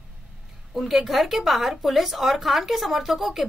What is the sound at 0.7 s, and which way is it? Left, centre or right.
Speech, centre.